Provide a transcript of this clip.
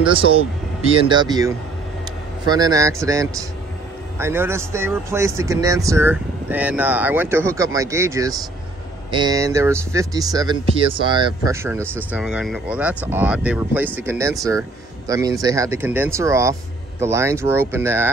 This old BMW front end accident. I noticed they replaced the condenser, and I went to hook up my gauges, and there was 57 PSI of pressure in the system. I'm going, well, that's odd. They replaced the condenser. That means they had the condenser off. The lines were open to